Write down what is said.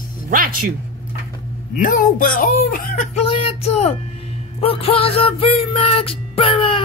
Raichu. No, but oh, Atlanta! Rayquaza VMAX, baby!